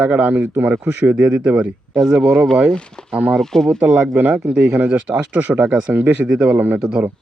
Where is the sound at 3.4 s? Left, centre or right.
Centre.